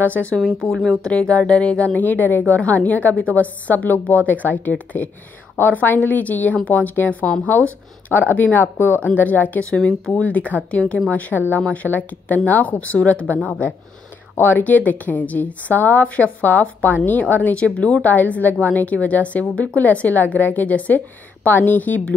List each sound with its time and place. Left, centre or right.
0.0 s a woman's voice: left
14.3 s a woman's voice: left